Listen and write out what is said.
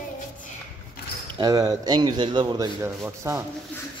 Evet, en güzeli de burada birader. Baksana.